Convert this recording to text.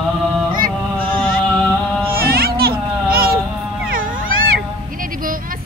Ini di bawah emas.